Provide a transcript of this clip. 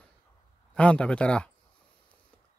ご飯食べたら。